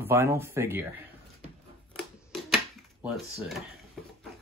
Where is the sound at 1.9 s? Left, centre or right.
Centre.